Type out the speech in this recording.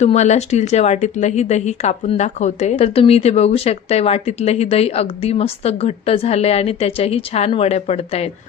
तुम्हाला स्टीलच्या वाटीतलंही दही कापून दाखवते. तर तुम्ही इथे बघू शकताय, वाटीतलंही दही अगदी मस्त घट्ट झालंय आणि त्याच्याही छान वड्या पडतायत.